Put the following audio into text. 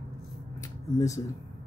And listen.